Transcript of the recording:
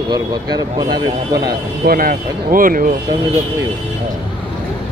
घर भत्काएर बनाएको। बनाएको हो नि, हो। संयोजक हो।